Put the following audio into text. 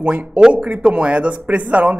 Bitcoin ou criptomoedas precisarão